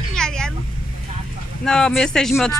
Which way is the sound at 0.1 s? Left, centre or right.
Centre.